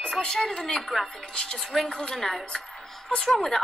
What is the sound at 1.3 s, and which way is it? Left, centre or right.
Speech, left.